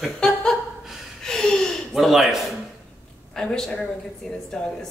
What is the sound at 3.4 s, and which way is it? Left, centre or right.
A woman's voice, centre.